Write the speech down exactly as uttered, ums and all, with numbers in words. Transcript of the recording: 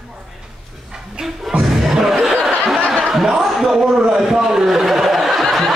Not the order I thought we were going to get.